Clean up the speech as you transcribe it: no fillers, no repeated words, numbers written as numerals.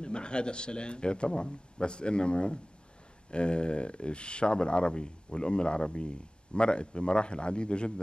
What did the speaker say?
مع هذا السلام؟ إيه طبعا، بس إنما الشعب العربي والأمة العربية مرقت بمراحل عديدة جدا.